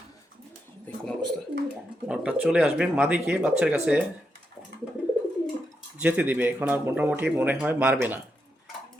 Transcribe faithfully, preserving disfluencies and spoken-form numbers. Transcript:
দেখুন অবস্থা, নটটা চলে আসবে, মাদিকে বাচ্চার কাছে যেতে দিবে। এখন আর মোটামুটি মনে হয় মারবে না।